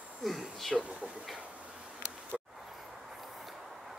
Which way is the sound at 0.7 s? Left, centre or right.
Right.